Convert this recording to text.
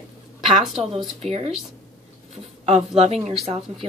Past all those fears of loving yourself and feeling.